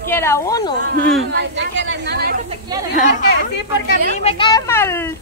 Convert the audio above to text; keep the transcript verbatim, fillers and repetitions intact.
Quiera uno. Mm. Es que la enana esta te quiere. Sí, porque, sí, porque a mí me cae mal.